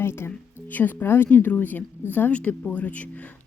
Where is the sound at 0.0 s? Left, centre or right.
Left.